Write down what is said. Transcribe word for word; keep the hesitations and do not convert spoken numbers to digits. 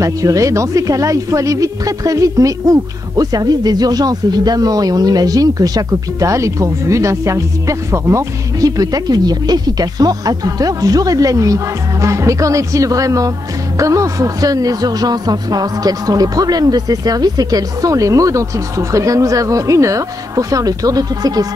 Prématuré. Dans ces cas-là, il faut aller vite, très très vite, mais où? Au service des urgences, évidemment. Et on imagine que chaque hôpital est pourvu d'un service performant qui peut accueillir efficacement à toute heure du jour et de la nuit. Mais qu'en est-il vraiment? Comment fonctionnent les urgences en France? Quels sont les problèmes de ces services et quels sont les maux dont ils souffrent? Eh bien, nous avons une heure pour faire le tour de toutes ces questions.